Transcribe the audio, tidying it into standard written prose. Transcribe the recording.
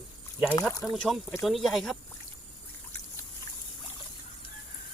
ใหญ่ครับท่านผู้ชมไอตัวนี้ใหญ่ครับ